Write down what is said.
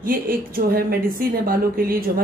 ये एक जो है मेडिसिन है बालों के लिए जो।